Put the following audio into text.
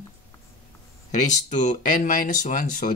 Raised to n minus 1, so